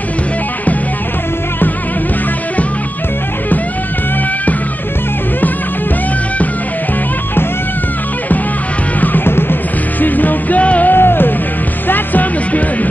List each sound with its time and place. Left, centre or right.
9.0 s music: left
10.9 s music: left